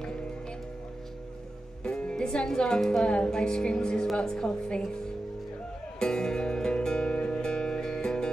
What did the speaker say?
Okay. This song's off Life Screams as well. It's called Faith.